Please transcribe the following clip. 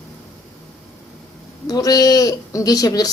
Burayı geçebilirsin.